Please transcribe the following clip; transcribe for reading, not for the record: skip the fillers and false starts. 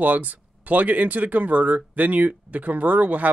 Plugs, plug it into the converter, then the converter will have